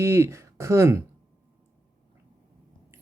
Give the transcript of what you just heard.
큰.